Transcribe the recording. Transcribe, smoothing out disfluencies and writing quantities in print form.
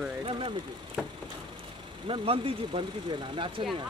Ma'am बंद कीजिए ना, अच्छा नहीं है।